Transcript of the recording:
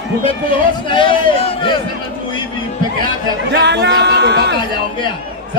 Tumekuhost na yeye. Yeye sema tu hivi peke yake, hakuna kuongea bado, baba hajaongea.